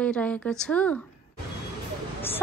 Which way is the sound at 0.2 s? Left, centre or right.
Centre.